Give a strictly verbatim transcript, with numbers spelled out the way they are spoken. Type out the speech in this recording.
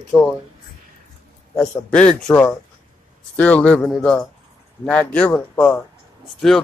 Toys. That's a big truck. Still living it up. Not giving a fuck. Still.